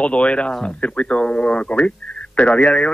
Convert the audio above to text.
Todo era circuito COVID, pero a día de hoy.